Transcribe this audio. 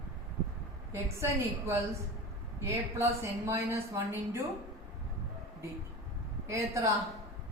Xn equals a plus n minus 1 into d. എത്ര?